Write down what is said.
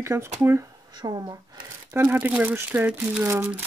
Ganz cool. Schauen wir mal. Dann hatte ich mir bestellt diese